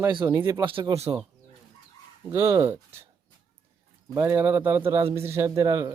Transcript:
বানাইছো, নিজে প্লাস্টার করছো, গুড। বাইরে আলাদা, তাহলে তো রাজমিস্ত্রি সাহেবদের আর।